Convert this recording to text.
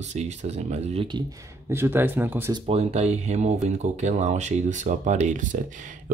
Vocês trazendo mais um vídeo aqui. Deixa eu estar ensinando como vocês podem estar aí removendo qualquer launcher aí do seu aparelho, certo?